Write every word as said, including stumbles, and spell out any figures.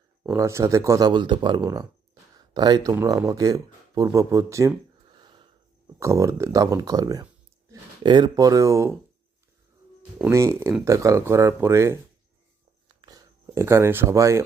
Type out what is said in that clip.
ওনার সাথে কথা বলতে পারবো না, তাই তোমরা আমাকে পূর্ব পশ্চিম কবর দাফন করবে। এরপরেও উনি ইন্তেকাল করার পরে এখানে সবাই।